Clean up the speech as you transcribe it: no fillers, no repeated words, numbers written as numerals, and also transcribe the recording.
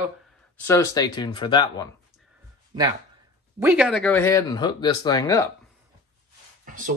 So stay tuned for that one. Now, we got to go ahead and hook this thing up. So